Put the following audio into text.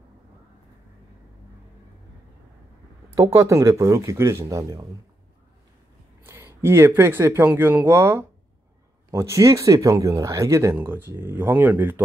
똑같은 그래프가 이렇게 그려진다면 이 fx의 평균과 gx의 평균을 알게 되는 거지. 이 확률 밀도.